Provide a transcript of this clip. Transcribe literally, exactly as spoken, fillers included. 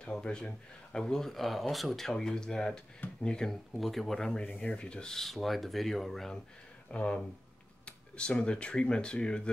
Television. I will uh, also tell you that, and you can look at what I'm reading here if you just slide the video around, um, some of the treatments, you know, the